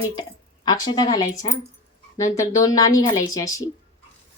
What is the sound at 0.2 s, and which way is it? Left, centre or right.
Speech, centre.